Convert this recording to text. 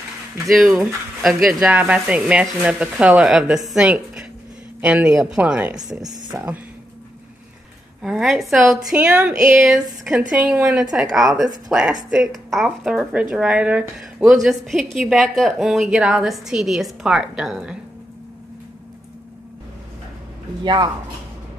Do a good job, I think, matching up the color of the sink and the appliances. So, all right, so Tim is continuing to take all this plastic off the refrigerator. We'll just pick you back up when we get all this tedious part done. Y'all.